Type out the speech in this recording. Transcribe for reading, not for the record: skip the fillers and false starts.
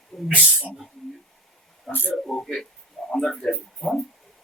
అంటే ఓకే, అందరికి.